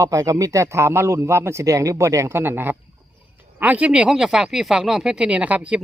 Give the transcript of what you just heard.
ต่อไปก็มีแต่ถามมาลุ้นว่ามันสีแดงหรือบ่แดงเท่านั้นนะครับ เอาคลิปนี้คงจะฝากพี่ฝากน้องเพียงเท่านี้นะครับคลิป